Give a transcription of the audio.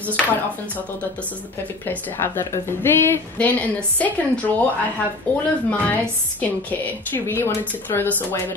This quite often, so I thought that this is the perfect place to have that over there. Then in the second drawer, I have all of my skincare. I actually really wanted to throw this away, but